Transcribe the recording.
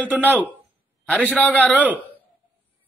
వెళ్తున్నావు హరీష్ రావు గారు.